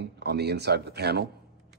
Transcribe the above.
On the inside of the panel.